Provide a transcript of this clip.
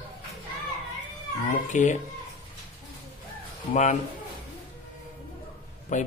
मुख्य मान।